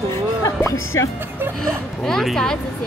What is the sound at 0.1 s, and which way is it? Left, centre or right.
Music, left.